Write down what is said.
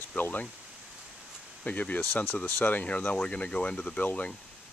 Building. I'll give you a sense of the setting here, and then we're going to go into the building.